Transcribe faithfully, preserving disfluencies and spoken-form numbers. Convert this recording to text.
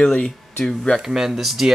Really do recommend this D.